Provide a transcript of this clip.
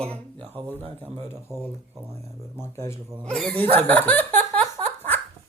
Ya havalı derken böyle havalı falan yani böyle makyajlı falan. Öyle değil tabii ki.